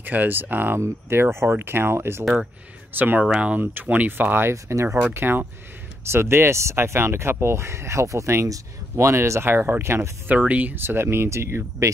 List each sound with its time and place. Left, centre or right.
0.0 s speech: right
0.7 s speech: right
3.2 s speech: centre; by 4.9 s right
5.1 s speech: right
10.2 s speech: right
10.8 s speech: right